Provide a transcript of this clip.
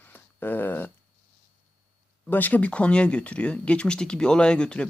Başka bir konuya götürüyor. Geçmişteki bir olaya götürebiliyor.